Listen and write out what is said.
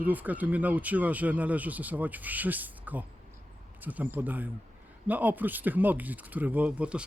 Głodówka to mnie nauczyła, że należy stosować wszystko, co tam podają. No oprócz tych modlitw, które, bo to są